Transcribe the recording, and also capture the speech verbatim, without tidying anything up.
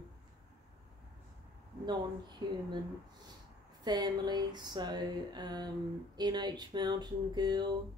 Non-human family. So um, N H Mountain Girl.